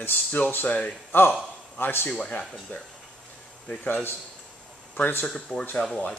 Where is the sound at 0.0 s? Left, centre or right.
Left.